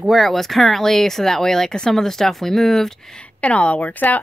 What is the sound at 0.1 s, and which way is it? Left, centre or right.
Speech, centre.